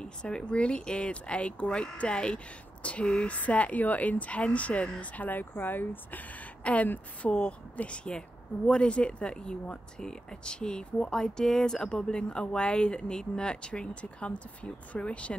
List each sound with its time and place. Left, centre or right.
0.0 s speech: left
3.3 s a woman's voice: left
5.2 s speech: left
6.6 s a woman's voice: left